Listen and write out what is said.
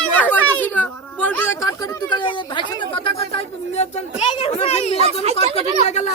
বলতে কটকটি দোকানে ভাইয়ের সাথে কথা কথা মেয়ের জন্য, আমার মেয়ের জন্য কটকটি নিয়ে গেল।